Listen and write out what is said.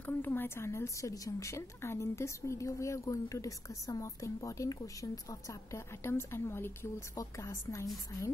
Welcome to my channel Study Junction, and in this video we are going to discuss some of the important questions of chapter Atoms and Molecules for class 9 science.